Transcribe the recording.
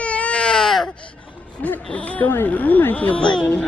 What is going on with you, buddy?